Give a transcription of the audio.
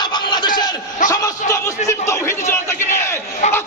বাংলাদেশের সমস্ত মুসলিম তৌহিদি জনতাকে নিয়ে।